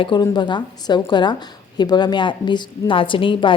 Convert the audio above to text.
करून बघा, सर्व करा. हे बघा, मी नाचणी.